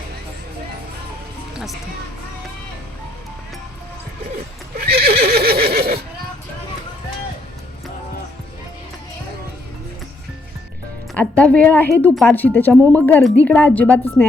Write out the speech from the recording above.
मस्त. आता वेळ आहे दुपारची, त्याच्यामुळे मग गर्दी इकडं अजिबातच नाही.